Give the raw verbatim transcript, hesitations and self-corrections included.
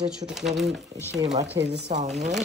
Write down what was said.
Çocukların şeyi var, teyzesi almış.